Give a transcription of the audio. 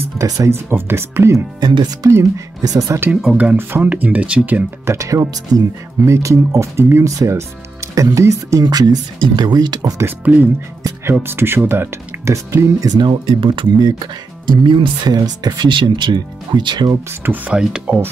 The size of the spleen. And the spleen is a certain organ found in the chicken that helps in making of immune cells. And this increase in the weight of the spleen helps to show that the spleen is now able to make immune cells efficiently, which helps to fight off.